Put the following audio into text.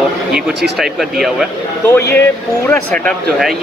ये कुछ इस टाइप का दिया हुआ है। तो ये पूरा सेटअप जो है।